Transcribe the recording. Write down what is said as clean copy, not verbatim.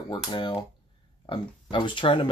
Work now. I was trying to